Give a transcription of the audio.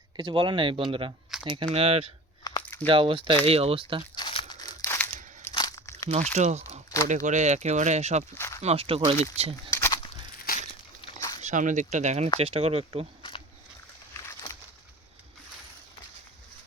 কিছু বলার নেই বন্ধুরা, এখানকার যা অবস্থা এই অবস্থা, নষ্ট করে করে একেবারে সব নষ্ট করে দিচ্ছে। সামনের দিকটা দেখানোর চেষ্টা করবো একটু।